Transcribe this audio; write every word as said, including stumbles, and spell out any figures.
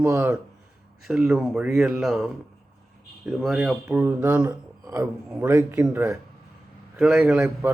செல்லும் வழியெல்லாம் இது மாதிரி அப்பொழுதுதான் முளைக்கின்ற கிளைகளை.